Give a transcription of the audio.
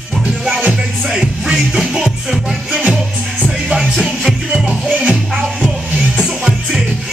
Wouldn't allow what they say. Read the books and write them hooks. Save our children, give them a whole new outlook. So I did.